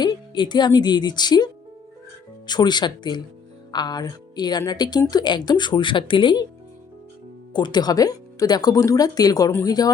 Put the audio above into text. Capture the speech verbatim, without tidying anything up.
এতে আমি দিয়ে দিচ্ছি সরিষার তেল। আর এই রান্নাটি কিন্তু একদম সরিষার তেলেই করতে হবে। তো দেখো বন্ধুরা, তেল গরম হয়ে যাওয়ার।